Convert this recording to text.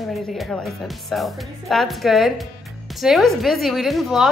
Ready to get her license, so that's good. Today was busy. We didn't vlog.